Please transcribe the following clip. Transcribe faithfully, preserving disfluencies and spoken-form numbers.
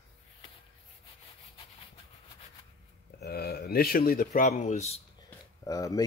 Uh, initially, the problem was uh, making